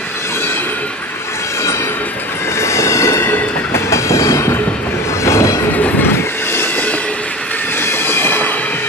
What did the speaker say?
(no speech)